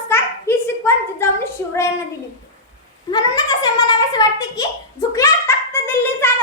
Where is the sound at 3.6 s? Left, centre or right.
Centre.